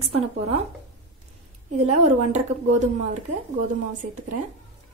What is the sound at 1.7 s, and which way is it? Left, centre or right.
A woman's voice, right.